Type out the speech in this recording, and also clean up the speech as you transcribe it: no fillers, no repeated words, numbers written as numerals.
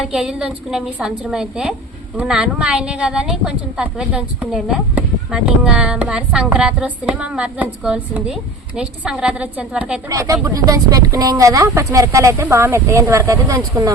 10 కేజీలు దంచుకున్నాము ఈ సంవత్సరం అయితే. ఇంక నాను మా ఆయనే కదా అని కొంచెం తక్కువే దంచుకునేమే. మాకు ఇంకా మరి సంక్రాంతి వస్తేనే మనం మరి దంచుకోవాల్సింది. నెక్స్ట్ సంక్రాంతి వచ్చేంత వరకు అయితే బుడ్లు దంచి పెట్టుకున్నాం కదా. పచ్చిమిరపకాయలు అయితే బాగా మెత్తయ్యేంత వరకు అయితే దంచుకుందాం.